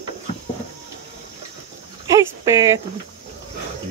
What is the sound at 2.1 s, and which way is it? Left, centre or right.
Cricket, centre.